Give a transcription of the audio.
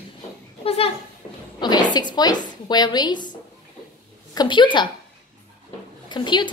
What's that? Okay, 6 points. Where is computer? Computer.